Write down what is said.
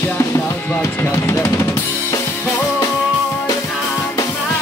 Ja que els vaig cansar.